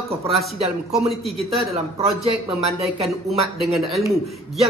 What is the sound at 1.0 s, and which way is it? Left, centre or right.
Speech, centre.